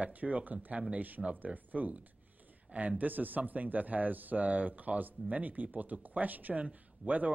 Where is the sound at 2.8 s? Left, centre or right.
Right.